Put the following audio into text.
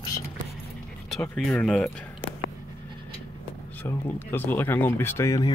Tucker, you're a nut. So, does it look like I'm going to be staying here?